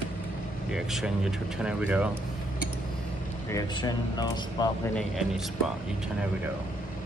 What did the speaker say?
Reaction YouTube channel video. Reaction no spot cleaning any spot YouTube channel video.